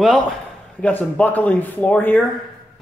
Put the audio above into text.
Well, we got some buckling floor here.